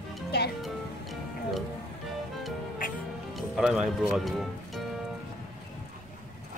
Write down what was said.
바람이 많이 불어가지고.